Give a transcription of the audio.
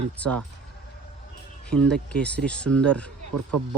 यांचा हिंद केसरी सुंदर उर्फ.